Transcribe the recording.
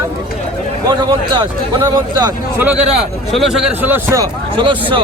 1550, 1550, 16 গেরা, 1600 গেরা, 1600, 1600।